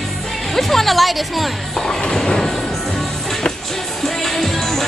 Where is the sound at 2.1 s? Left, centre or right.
Centre.